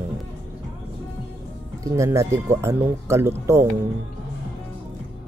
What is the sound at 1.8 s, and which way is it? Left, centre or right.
Speech, centre.